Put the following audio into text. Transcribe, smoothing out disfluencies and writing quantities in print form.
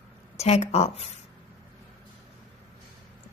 Take off.